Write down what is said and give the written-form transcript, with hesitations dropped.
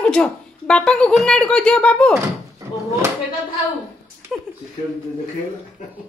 ବାପାଙ୍କୁ good night କହିଦିଅ ବାବୁ। ଓହୋ, ସେଟା ଥାଉ। ଦେଖେଇଲା।